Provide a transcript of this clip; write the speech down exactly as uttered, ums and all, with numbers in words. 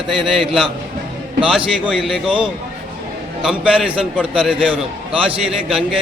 ಏನೇ ಇಲ್ಲ. ಕಾಶಿಗೂ ಇಲ್ಲಿಗೂ ಕಂಪ್ಯಾರಿಸನ್ ಕೊಡ್ತಾರೆ ದೇವರು. ಕಾಶಿಲಿ ಗಂಗೆ.